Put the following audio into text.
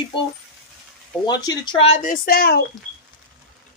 People, I want you to try this out.